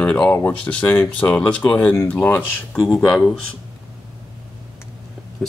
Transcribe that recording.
It all works the same. So let's go ahead and launch Google Goggles. Let's